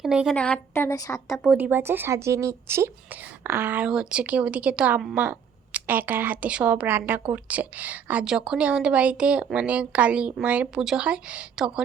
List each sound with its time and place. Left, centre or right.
0.3 s a woman's voice: centre
0.9 s speech: left
1.5 s speech: right
1.8 s speech: right
3.4 s a woman's voice: right
3.8 s a woman's voice: centre
6.8 s speech: right
8.2 s speech: centre
10.8 s speech: centre
11.0 s speech: centre